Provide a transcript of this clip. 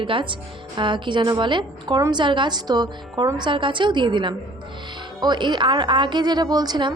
গাছ, কি যেন বলে, করমচার গাছ, তো করমচার গাছেও দিয়ে দিলাম। ও এই আর আগে যেটা বলছিলাম।